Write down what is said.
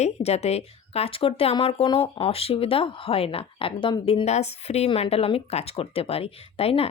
যাতে কাজ করতে আমার কোনো অসুবিধা হয় না, একদম বিন্দাস ফ্রি মেন্টাল আমি কাজ করতে পারি, তাই না?